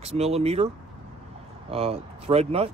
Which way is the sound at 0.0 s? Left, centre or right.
Right.